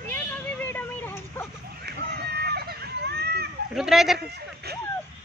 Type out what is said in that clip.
रुद्रा इधर।